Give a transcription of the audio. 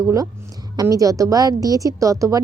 আমি যতবার দিয়েছি ততবার।